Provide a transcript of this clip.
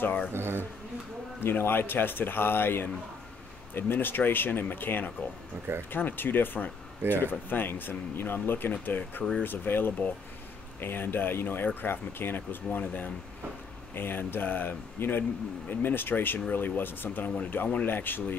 You know, I tested high in administration and mechanical. Okay. Kind of two different things. And, you know, I'm looking at the careers available, and, you know, aircraft mechanic was one of them. And, you know, administration really wasn't something I wanted to do. I wanted to actually